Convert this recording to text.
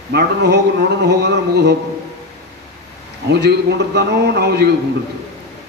ಮಾಡೋಣ ಹೋಗು, ನೋಡೋಣ ಹೋಗಂದ್ರೆ ಮುಗಿದು ಹೋಗ್ತು. ಅವನು ಜಿಗಿದುಕೊಂಡಿರ್ತಾನೋ, ನಾವು ಜಿಗಿದುಕೊಂಡಿರ್ತೀವಿ.